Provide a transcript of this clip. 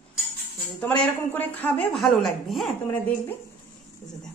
তোমরা এরকম করে খাবে, ভালো লাগবে। হ্যাঁ, তোমরা দেখবে।